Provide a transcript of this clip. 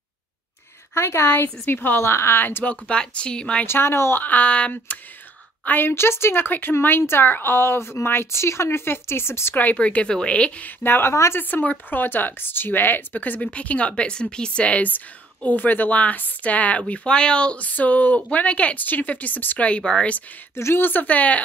Hi guys, it's me Paula and welcome back to my channel. I am just doing a quick reminder of my 250 subscriber giveaway. Now I've added some more products to it because I've been picking up bits and pieces over the last wee while. So when I get to 250 subscribers, the rules of the